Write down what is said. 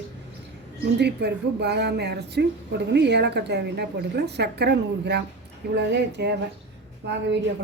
முந்திரி பருப்பு பாதாமி அரைச்சி போட்டுக்கணும். ஏலக்காய் தேவைன்னா போட்டுக்கலாம். சர்க்கரை 100 கிராம். இவ்வளோதான் தேவை. வாங்க வீடியோ.